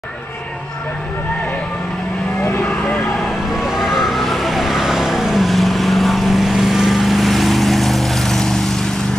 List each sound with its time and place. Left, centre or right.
3.2 s vehicle: centre